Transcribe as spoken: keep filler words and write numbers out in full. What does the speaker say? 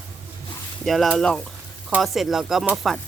เดี๋ยวเราลองเคาะเสร็จเราก็มาฝัด